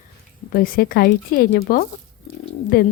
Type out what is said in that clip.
പക്ഷേ കഴിച്ച് കഴിഞ്ഞപ്പോൾ.